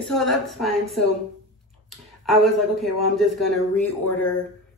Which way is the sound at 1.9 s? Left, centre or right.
Centre.